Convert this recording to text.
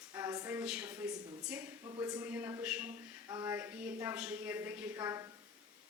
Страничка в Фейсбуці, ми потім її напишемо. І там вже є декілька.